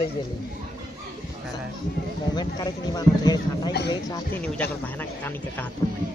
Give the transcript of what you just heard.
Comment करे के नहीं मानो तो साटाई के रास्ते नहीं उजागर बहाना कहानी का कहा तो।